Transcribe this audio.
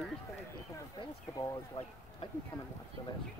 Basketball is like, I can come and watch the last